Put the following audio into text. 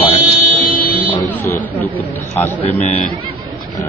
है और उस दुखद हादसे में।